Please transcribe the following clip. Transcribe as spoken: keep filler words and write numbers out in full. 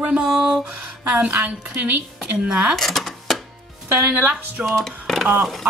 Rimmel um, and Clinique in there. Then in the last drawer are